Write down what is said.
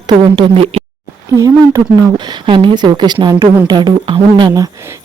ఉంటుంది. ఏమంటున్నావు అని శివకృష్ణ అంటూ ఉంటాడు. అవును నాన్న,